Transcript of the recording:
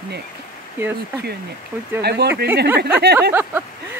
Yes. Utyonok. Utyonok. I won't remember this.